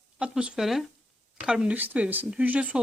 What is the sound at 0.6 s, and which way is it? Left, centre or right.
Speech, centre.